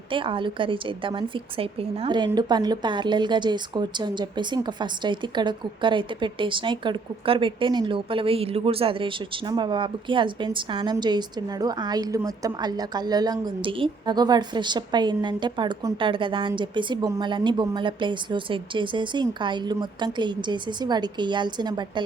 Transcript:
ఆలు కర్రీ చేద్దామని ఫిక్స్ అయిపోయినా. రెండు పనులు ప్యారలల్గా చేసుకోవచ్చు అని చెప్పేసి ఇంకా ఫస్ట్ అయితే ఇక్కడ కుక్కర్ అయితే పెట్టేసిన. ఇక్కడ కుక్కర్ పెట్టే నేను లోపల పోయి ఇల్లు కూడా చదిరేసి వచ్చిన. మా బాబుకి హస్బెండ్ స్నానం చేయిస్తున్నాడు. ఆ ఇల్లు మొత్తం అల్ల కల్లోలంగా ఉంది. అలాగో వాడు ఫ్రెష్ అప్ అయ్యిందంటే పడుకుంటాడు కదా అని చెప్పేసి బొమ్మలన్నీ బొమ్మల ప్లేస్లో సెట్ చేసేసి ఇంకా ఇల్లు మొత్తం క్లీన్ చేసేసి వాడికి వేయాల్సిన బట్టలు.